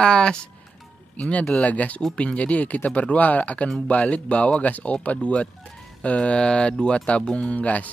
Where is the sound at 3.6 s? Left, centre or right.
Centre.